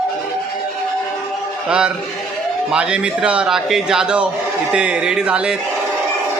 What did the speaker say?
तर माझे मित्र राकेश जाधव इथे रेडी झालेत.